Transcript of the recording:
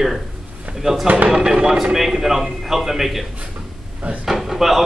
And they'll tell me what they want to make, and then I'll help them make it. Nice. But I'll